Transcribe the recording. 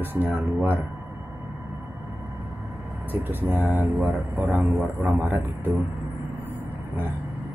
Situsnya luar, orang luar, orang barat gitu. Nah.